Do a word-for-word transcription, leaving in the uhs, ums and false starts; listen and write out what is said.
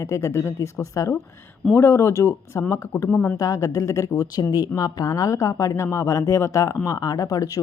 అయితే గద్దెల మీద తీసుకొస్తారు. మూడవ రోజు సమ్మక్క కుటుంబం అంతా గద్దెల దగ్గరికి వచ్చింది. మా ప్రాణాలు కాపాడిన మా వనదేవత, మా ఆడపడుచు.